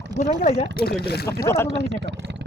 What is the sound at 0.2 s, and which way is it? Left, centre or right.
Speech, left.